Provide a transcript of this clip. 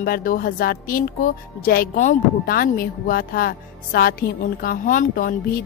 2003 को जयगांव भूटान में हुआ था। साथ ही उनका होम टाउन भी